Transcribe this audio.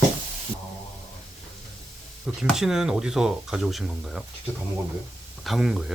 그 김치는 어디서 가져오신 건가요? 직접 담은 건데요? 담은 거예요?